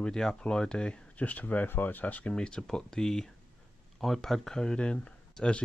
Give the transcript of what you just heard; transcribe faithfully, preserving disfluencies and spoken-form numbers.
With the Apple I D, just to verify, it's asking me to put the iPad code in. As